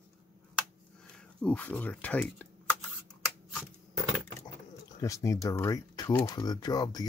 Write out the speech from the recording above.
Oof, those are tight. Just need the right tool for the job to